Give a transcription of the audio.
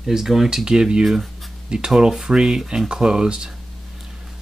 Is going to give you the total free and closed.